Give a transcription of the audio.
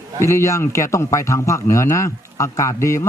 วิริยังแกต้องไปทางภาคเหนือนะ อากาศดี